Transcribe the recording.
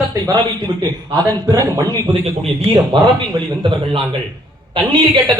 வர வைத்து விட்டு அதன் பிறகு மண்ணில் புதைக்கக்கூடிய வீர மரபின் வழி வந்தவர்கள் நாங்கள். தண்ணீர் கேட்டது.